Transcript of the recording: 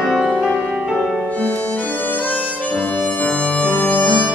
(no speech)